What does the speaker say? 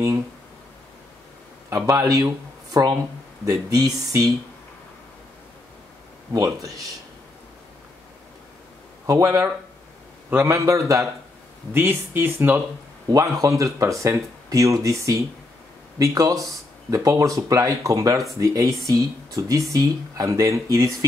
A value from the DC voltage. However, remember that this is not 100% pure DC because the power supply converts the AC to DC and then it is